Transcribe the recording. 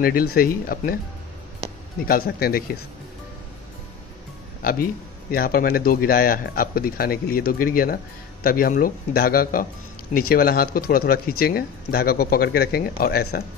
Needle से ही अपने निकाल सकते हैं। देखिए अभी यहाँ पर मैंने दो गिराया है आपको दिखाने के लिए, दो गिर गया ना। तभी हम लोग धागा का नीचे वाला हाथ को थोड़ा थोड़ा खींचेंगे, धागा को पकड़ के रखेंगे और ऐसा।